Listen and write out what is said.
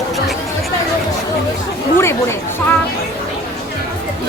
모래, 모래. 쏴.